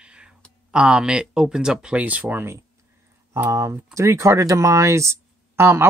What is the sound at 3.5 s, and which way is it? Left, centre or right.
Speech, right.